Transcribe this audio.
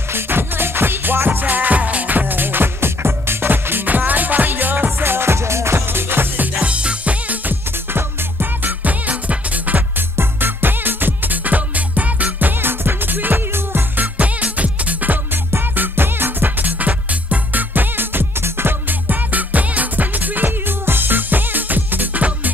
Watch out. You might find yourself just.